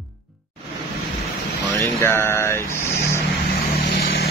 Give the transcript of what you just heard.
Morning guys.